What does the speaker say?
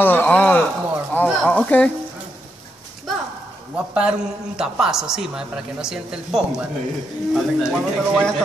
Oh, okay. Voy a pagar un tapazo así, mae, para que no sienta el power. ¿Cuándo te lo vayas?